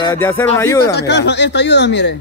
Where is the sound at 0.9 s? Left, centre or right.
Left.